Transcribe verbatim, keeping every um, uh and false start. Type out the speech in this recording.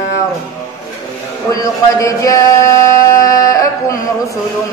قل قد جاءكم رسل.